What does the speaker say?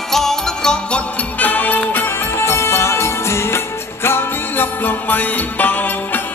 ของนักร้องคนเก่า กลับมาอีกทีคราวนี้รับรองไม่เบา